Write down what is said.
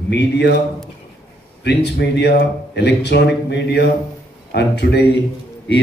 Media, print media, electronic media, and today.